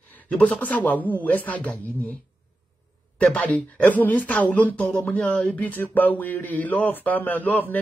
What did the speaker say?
Ìbọn sọ pé sàwáwù Esther Ajayi ni ẹ. Tẹ bá lè ẹ fún mi star ló ń tọrọ mo ní ebi ti pa wèrè, love come love.